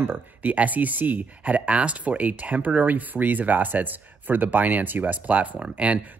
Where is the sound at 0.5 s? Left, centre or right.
Right.